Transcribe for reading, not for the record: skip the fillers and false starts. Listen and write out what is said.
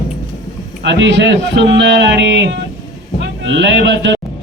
अतिशय सुंदर आणि लयबद्ध.